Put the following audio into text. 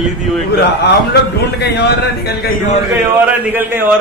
ली थी वो। पूरा हम लोग ढूंढ कहीं और रहे, निकल कहीं और, ढूंढ कहीं और है, निकल कहीं और।